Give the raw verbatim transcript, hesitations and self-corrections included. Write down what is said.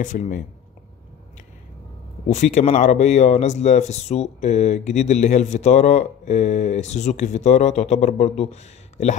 في المية. وفي كمان عربية نازلة في السوق آه، جديد اللي هي الفيتارا، آه، سوزوكي فيتارا، تعتبر برضو إلى.